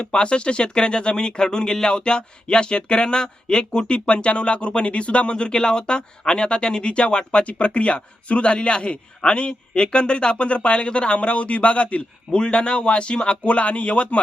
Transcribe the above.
65 शेतकऱ्यांच्या जमिनी खरडून गेलेल्या होत्या. या शेतकऱ्यांना 1 कोटी 95 लाख रुपये निधी सुद्धा मंजूर केला होता आणि आता त्या निधीच्या वाटपाची प्रक्रिया सुरू झालेली आहे. आणि एकंदरीत आपण जर पाहिलं तर अमरावती विभागातील बुलढाणा, वाशिम, अकोला आणि यवतमाळ.